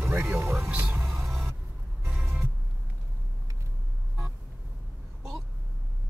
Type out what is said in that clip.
The radio works. Well.